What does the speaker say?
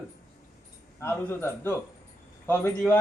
આલુ છું તને જો. અમે દીવા.